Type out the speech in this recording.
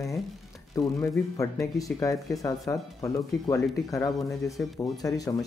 हैं, तो उनमें भी फटने की शिकायत के साथ साथ फलों की क्वालिटी ख़राब होने जैसे बहुत सारी समस्या।